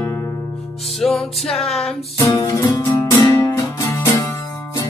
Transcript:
Sometimes.